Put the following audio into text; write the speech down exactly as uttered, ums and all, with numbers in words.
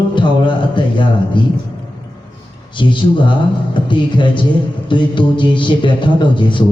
ထာဝရအသက်ရတာသည်ယေရှုကအသေခံခြင်းအသွေးသွန်းခြင်းရှင်ပြန်ထမြောက်ခြင်းဆို။